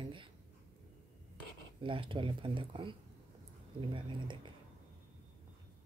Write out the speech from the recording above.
Last वाले फंदे को हम मिला लेंगे। देखिए।